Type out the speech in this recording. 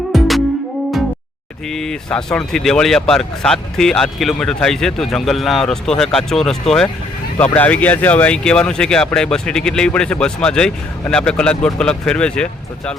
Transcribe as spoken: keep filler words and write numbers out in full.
થી સાસણથી દેવળિયા પાર્ક સાતથી આઠ કિલોમીટર થાય છે. તો જંગલના રસ્તો છે, કાચો રસ્તો છે. તો આપણે આવી ગયા છે. હવે અહીં કહેવાનું છે કે આપણે બસની ટિકિટ લેવી પડે છે. બસમાં જઈ અને આપણે કલાક દોઢ કલાક ફેરવે છે. તો ચાલો.